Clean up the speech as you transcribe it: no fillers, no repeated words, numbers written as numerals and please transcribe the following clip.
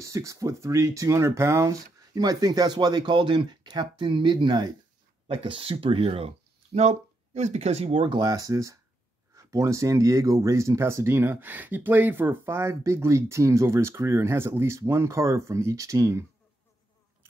6'3", 200 pounds. You might think that's why they called him Captain Midnight, like a superhero. Nope, it was because he wore glasses. Born in San Diego, raised in Pasadena, he played for 5 big league teams over his career and has at least one card from each team.